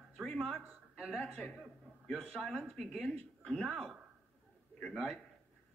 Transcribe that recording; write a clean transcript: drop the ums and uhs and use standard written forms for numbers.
Three marks, and that's it. Your silence begins now. Good night.